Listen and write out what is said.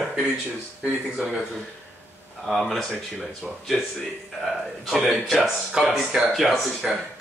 Who do you choose? Who do you think's going to go through? I'm going to say Chile as well. Just Chile, just Copycat. Copycat.